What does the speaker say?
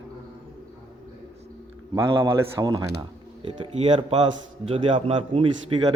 বাংলা মালের সাউন্ড হয় না। এই তো ইয়ার পাস যদি আপনার কোন স্পিকারে।